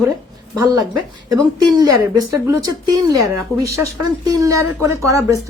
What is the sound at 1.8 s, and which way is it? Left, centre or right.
Speech, centre.